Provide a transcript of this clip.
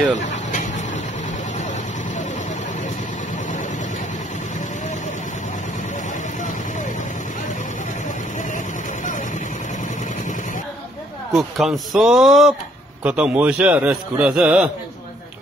Cook khan sob khatam hoise, rest kuri ase.